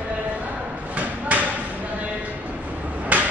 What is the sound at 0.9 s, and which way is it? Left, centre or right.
Thump, right.